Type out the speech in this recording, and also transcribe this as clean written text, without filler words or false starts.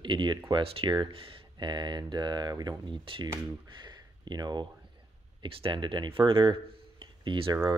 Idiot quest here, and we don't need to, you know, extend it any further. These are